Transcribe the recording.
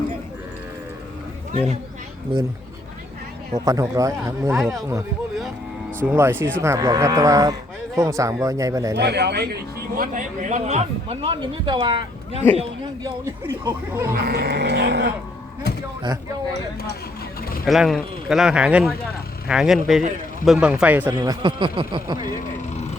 16,600ครับ16,000สูง145บวกครับ แต่ว่าโครงสร้างบ่ใหญ่ปานใดนะครับ มันนอนอยู่นี่แต่ว่าอย่างเดียวอย่างเดียวอย่างเดียว กำลังหาเงินไปเบิ่งบังไฟสนุกนะ